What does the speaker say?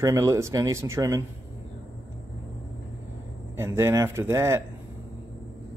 Trim it, it's gonna need some trimming. And then after that,